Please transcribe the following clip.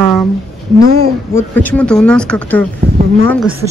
Ну, вот почему-то у нас как-то манго.